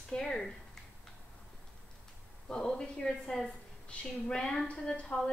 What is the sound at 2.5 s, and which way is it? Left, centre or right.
A woman's voice, centre.